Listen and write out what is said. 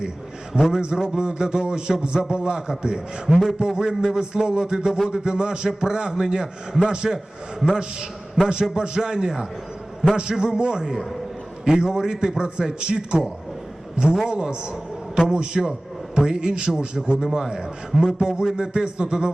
Вони зроблені для того, щоб забалакати. Ми повинні висловлювати, доводити наше прагнення, наше бажання, наші вимоги. І говорити про це чітко, вголос, тому що по іншому шляху немає. Ми повинні тиснути на